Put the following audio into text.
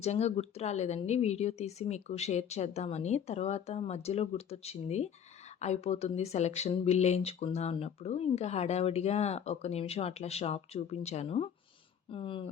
నిజంగా గుర్తు రాలేదండి వీడియో తీసి మీకు షేర్ చేద్దామని. తర్వాత మధ్యలో గుర్తొచ్చింది, అయిపోతుంది సెలక్షన్, బిల్ వేయించుకుందాం అన్నప్పుడు. ఇంకా హడావిడిగా ఒక నిమిషం అట్లా షాప్ చూపించాను.